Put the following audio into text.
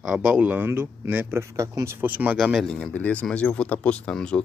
Abaulando, né, para ficar como se fosse uma gamelinha, beleza? Mas eu vou estar postando os outros.